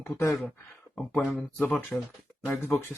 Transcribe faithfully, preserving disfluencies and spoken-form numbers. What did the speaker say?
Komputerze. Wam powiem, więc zobaczcie, jak na Xboxie.